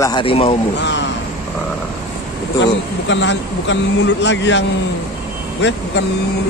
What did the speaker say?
Harimaumu. Nah, itu bukan mulut lagi yang, bukan mulut.